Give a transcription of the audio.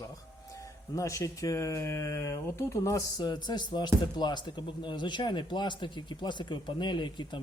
Значить, отут у нас цей стелаж — це пластик, або звичайний пластик, які пластикові панелі, які там.